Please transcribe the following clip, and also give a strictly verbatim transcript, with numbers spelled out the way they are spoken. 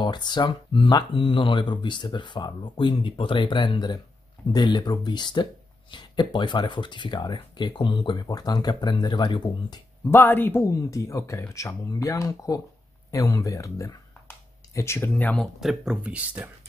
Forza, ma non ho le provviste per farlo, quindi potrei prendere delle provviste e poi fare fortificare, che comunque mi porta anche a prendere vari punti. Vari punti! Ok, facciamo un bianco e un verde e ci prendiamo tre provviste.